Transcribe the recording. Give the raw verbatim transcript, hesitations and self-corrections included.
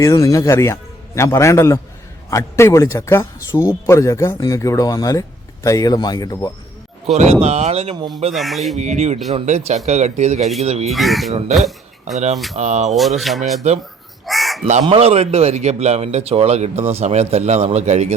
ഇത് നിങ്ങൾക്കറിയാം, ഞാൻ പറയണ്ടല്ലോ. അടിപൊളി ചക്ക, സൂപ്പർ ചക്ക. നിങ്ങൾക്ക് ഇവിടെ വന്നാൽ തൈകൾ വാങ്ങിയിട്ട് പോവാം. കുറേ നാളിന് മുമ്പ് നമ്മൾ ഈ വീഡിയോ ഇട്ടിട്ടുണ്ട്, ചക്ക കട്ട് ചെയ്ത് കഴിക്കുന്ന വീഡിയോ ഇട്ടിട്ടുണ്ട്. അന്നേരം ആ, ഓരോ സമയത്തും നമ്മൾ റെഡ് വരിക്കപ്ലാവിന്റെ ചോള കിട്ടുന്ന സമയത്തെല്ലാം നമ്മൾ കഴിക്കുന്ന.